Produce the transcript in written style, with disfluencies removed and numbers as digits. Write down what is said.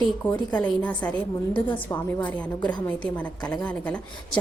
కోరికలైనా సరే ముందుగా స్వామివారి అనుగ్రహం అయితే మనకు కలగాలి గల.